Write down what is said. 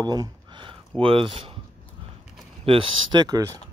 Problem with the stickers.